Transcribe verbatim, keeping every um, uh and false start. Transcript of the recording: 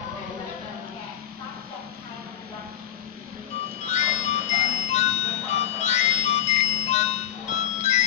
(no speech)